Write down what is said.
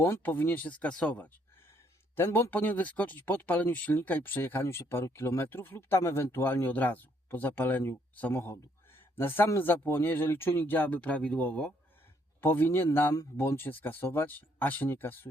Błąd powinien się skasować. Ten błąd powinien wyskoczyć po odpaleniu silnika i przejechaniu się paru kilometrów lub tam ewentualnie od razu po zapaleniu samochodu. Na samym zapłonie, jeżeli czujnik działaby prawidłowo, powinien nam błąd się skasować, a się nie kasuje.